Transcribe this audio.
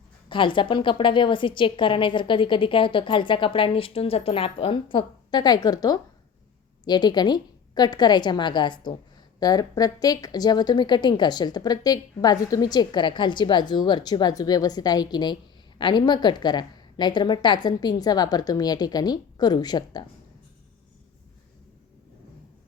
खालचा पण कपडा व्यवस्थित चेक करा, नाही तर कधी कधी काय होतं, खालचा कपडा निसटून जातो ना, आपण फक्त काय करतो या ठिकाणी कट करायच्या मागं असतो. तर प्रत्येक जेव्हा तुम्ही कटिंग करशाल तर प्रत्येक बाजू तुम्ही चेक करा, खालची बाजू वरची बाजू व्यवस्थित आहे की नाही, आणि मग कट करा, नाहीतर मग टाचन पिनचा वापर तुम्ही या ठिकाणी करू शकता.